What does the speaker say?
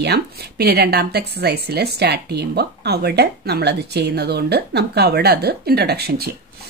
പിന്നെ രണ്ടാമത്തെ എക്സസൈസിൽ സ്റ്റാർട്ട് ചെയ്യുമ്പോൾ അവിടെ നമ്മളത് ചെയ്യുന്നതുകൊണ്ട് നമുക്ക് അവിടെ അത് ഇൻട്രൊഡക്ഷൻ ചെയ്യാം.